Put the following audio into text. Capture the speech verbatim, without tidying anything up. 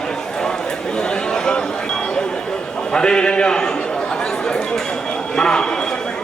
అదేవిధంగా మన.